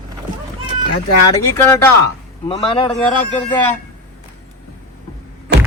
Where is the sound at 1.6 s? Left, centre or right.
Centre.